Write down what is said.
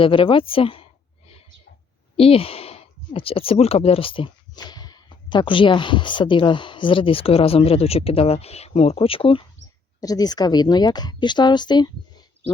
Вириватися, і цибулька буде рости. Також я садила з редискою разом в рядочок, кидала морквочку. Редиска видно, як пішла рости.